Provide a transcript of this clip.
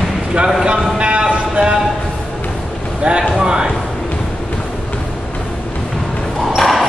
It's got to come past that back line.